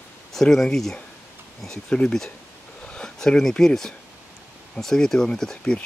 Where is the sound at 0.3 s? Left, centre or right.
Centre.